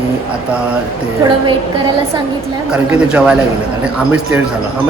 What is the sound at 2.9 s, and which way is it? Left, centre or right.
Speech, centre.